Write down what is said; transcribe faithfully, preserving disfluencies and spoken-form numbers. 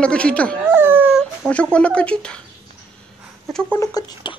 La cachita. Vamos a jugar la cachita. Vamos a jugar la cachita.